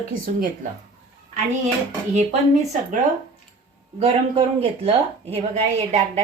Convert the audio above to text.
खिसून घेतलं आणि हे पण मी सगळं गरम करून घेतलं. हे बघा, हे डाग.